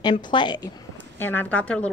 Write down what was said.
and play. And I've got their little